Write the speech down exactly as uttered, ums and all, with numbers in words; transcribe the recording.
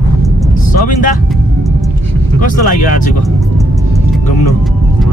सबिन दा, कस्तो लाग्यो आजको घुम्नु?